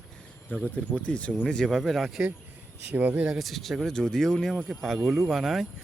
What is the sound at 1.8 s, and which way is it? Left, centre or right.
Speech, centre.